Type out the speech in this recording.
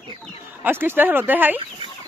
Ah, es que usted se los deja ahí.